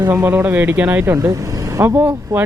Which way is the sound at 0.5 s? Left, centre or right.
Right.